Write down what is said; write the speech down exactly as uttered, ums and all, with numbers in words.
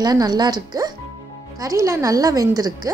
எல்லாம் நல்லா இருக்குது. கறியெலாம் நல்லா வெந்திருக்கு.